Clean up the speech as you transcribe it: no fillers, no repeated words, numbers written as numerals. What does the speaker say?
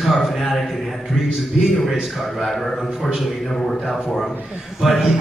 Car fanatic and had dreams of being a race car driver. Unfortunately, it never worked out for him. But he